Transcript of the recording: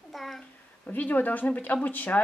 Да. Видео должны быть обучающие.